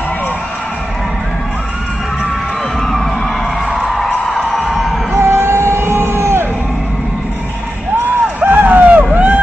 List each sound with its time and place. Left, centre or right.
3.7 s music: centre
5.1 s music: right
8.4 s a sound: right